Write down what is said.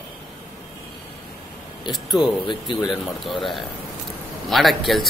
ಎಷ್ಟು ವ್ಯಕ್ತಿಗಳು ಏನು ಮಾಡ್ತವ್ರೆ, ಮಾಡೋಕ್ಕೆ ಕೆಲಸ.